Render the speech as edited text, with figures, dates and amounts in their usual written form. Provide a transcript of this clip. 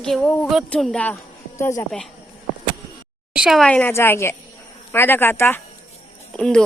ಓವು ಗೊತ್ತುಂಡ ತೋಜಪೆ. ವಿಷವಾಯಿನ ಜಾಗೆ ಮದಕಾತ ಉಂದು.